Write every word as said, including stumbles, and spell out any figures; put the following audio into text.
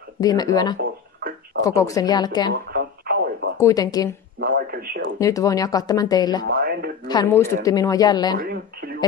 Viime yönä kokouksen jälkeen. Kuitenkin nyt voin jakaa tämän teille. Hän muistutti minua jälleen,